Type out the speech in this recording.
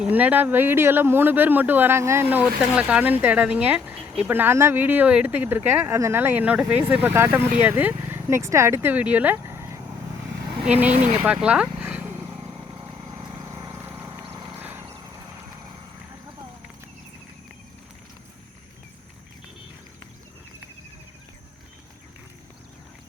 என்னடா வீடியோவில் 3 பேர் மட்டும் வராங்க, இன்னும் ஒருத்தங்களை காணுன்னு தேடாதீங்க. இப்போ நான் தான் வீடியோ எடுத்துக்கிட்டு இருக்கேன், அதனால் என்னோடய ஃபேஸை இப்போ காட்ட முடியாது. நெக்ஸ்ட்டு அடுத்த வீடியோவில் என்னையும் நீங்கள் பார்க்கலாம்.